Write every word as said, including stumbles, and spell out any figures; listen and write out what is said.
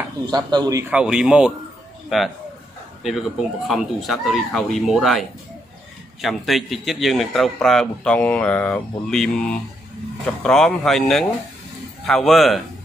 ទូរស័ព្ទទៅ recovery mode។ បាទនេះវាកំពុងបង្ខំទូរស័ព្ទទៅ recovery mode ហើយចាំតិចតិចទៀតយើងនឹងត្រូវប្រើប៊ូតុង volume ចុះក្រោមហើយនឹង power។